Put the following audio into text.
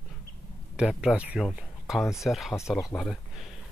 Depresyon, kanser hastalıkları.